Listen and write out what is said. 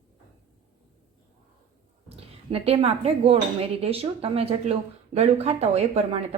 અને તેમાં આપણે ગોળ ઉમેરી દઈશું. તમે જેટલું ગળું ખાતા હોય એ પ્રમાણે.